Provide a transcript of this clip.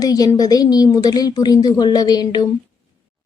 என்பதை நீ முதலில் புரிந்து கொள்ள வேண்டும்.